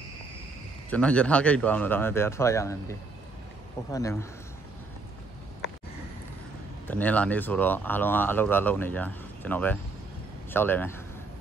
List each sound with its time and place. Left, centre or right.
0.8 s speech: centre
6.9 s speech: centre